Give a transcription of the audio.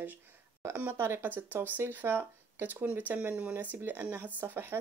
واما طريقه التوصيل فكتكون بثمن مناسب، لأن هاد الصفحات.